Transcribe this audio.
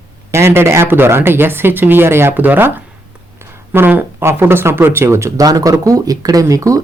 Android app ద్వారా అంటే SHVR app ద్వారా మనం ఆ ఫొటోస్ని అప్లోడ్ చేయవచ్చు. దాని కొరకు ఇక్కడే మీకు